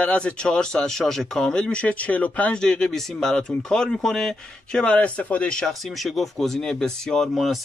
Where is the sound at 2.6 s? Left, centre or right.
Centre.